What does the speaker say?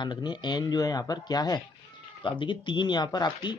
रखनी है, एन जो है यहाँ पर क्या है, तो आप देखिए 3 यहाँ पर आपकी।